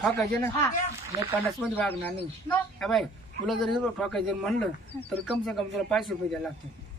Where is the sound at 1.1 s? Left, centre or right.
Centre.